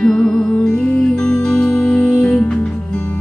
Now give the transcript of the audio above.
Honey.